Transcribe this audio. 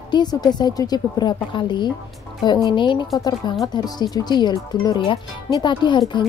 Ini sudah saya cuci beberapa kali. Kayak ini kotor banget, harus dicuci ya dulur ya. Ini tadi harganya.